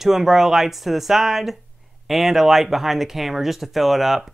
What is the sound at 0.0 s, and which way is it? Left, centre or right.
Speech, centre.